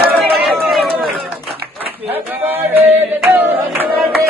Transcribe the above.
Happy birthday.